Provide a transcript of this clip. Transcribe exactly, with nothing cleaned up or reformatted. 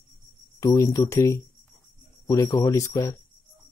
two into three पूरे को whole square.